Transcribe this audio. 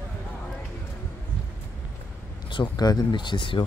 Çox qədim bir kilsəyə.